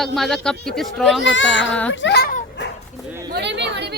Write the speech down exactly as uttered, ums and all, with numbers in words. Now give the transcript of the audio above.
माझा कप किती स्ट्रॉंग होता.